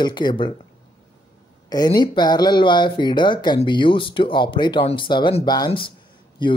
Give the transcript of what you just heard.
Cable. Any parallel wire feeder can be used to operate on 7 bands.